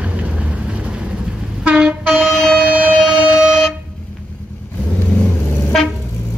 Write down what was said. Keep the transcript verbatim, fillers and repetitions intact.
(no speech)